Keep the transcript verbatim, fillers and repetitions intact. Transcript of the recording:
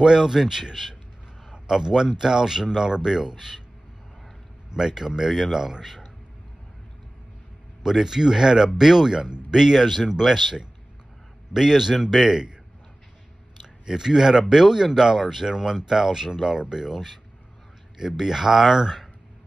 Twelve inches of one thousand dollar bills make a million dollars. But if you had a billion, B as in blessing, B as in big, if you had a billion dollars in one thousand dollar bills, it'd be higher.